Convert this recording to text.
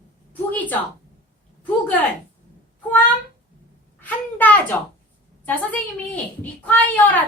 Book이죠. Book은 포함한다죠. 자, 선생님이 require라.